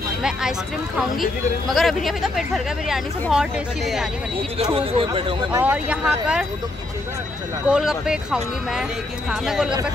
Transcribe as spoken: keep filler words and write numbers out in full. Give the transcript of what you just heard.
मैं आइसक्रीम खाऊंगी, मगर अभी नहीं, अभी तो पेट भर गया बिरयानी से। बहुत टेस्टी बिरयानी बनी थी, टू गुड। और यहाँ पर गोलगप्पे खाऊंगी मैं। हाँ, मैं गोलगप्पे।